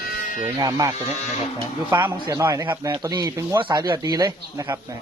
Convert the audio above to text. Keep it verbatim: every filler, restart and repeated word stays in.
สวยงามมากตัวนี้นะครับนะอยู่ฟาร์มของเสียน้อยนะครับนะตัวนี้เป็นงัวสายเลือดดีเลยนะครับนะ